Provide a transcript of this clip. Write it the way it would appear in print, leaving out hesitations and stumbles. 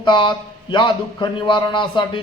या दुःख निवारणासाठी.